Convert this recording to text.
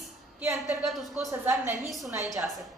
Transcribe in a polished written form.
के अंतर्गत उसको सजा नहीं सुनाई जा सकती।